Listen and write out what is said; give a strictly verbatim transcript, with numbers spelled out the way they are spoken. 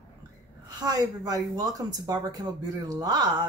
Hi everybody, welcome to Barbara Campbell Beauty Lab.